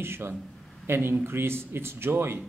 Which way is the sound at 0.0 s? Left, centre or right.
Right.